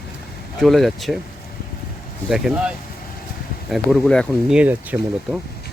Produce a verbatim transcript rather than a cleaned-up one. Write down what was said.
চলে যাচ্ছে। দেখেন, আহ, গরুগুলো এখন নিয়ে যাচ্ছে মূলত।